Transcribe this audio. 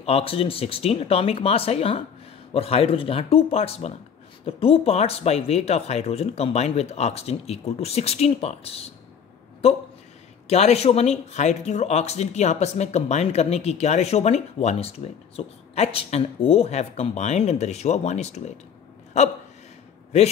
Oxygen 16 atomic mass है यहाँ और हाइड्रोजन यहाँ 2 पार्ट्स बना, तो 2 parts by weight of hydrogen combined with oxygen equal to 16 parts. तो क्या रेशो बनी हाइड्रोजन और ऑक्सीजन की आपस में कंबाइन करने की, क्या रेशो बनी? 1:8। So H and O have combined in the ratio of 1:8। अब